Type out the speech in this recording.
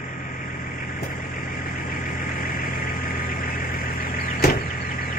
(no speech)